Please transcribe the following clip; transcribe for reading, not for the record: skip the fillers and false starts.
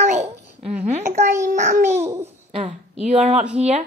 Mommy. I got you, mommy. You are not here.